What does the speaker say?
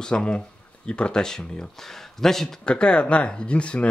Саму и протащим ее. Значит, какая одна единственная